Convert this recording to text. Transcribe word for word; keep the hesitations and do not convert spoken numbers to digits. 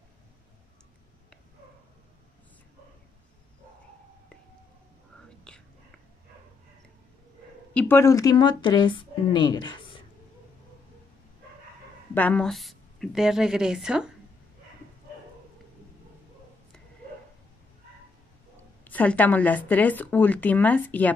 Y por último, tres negras. Vamos de regreso. Saltamos las tres últimas y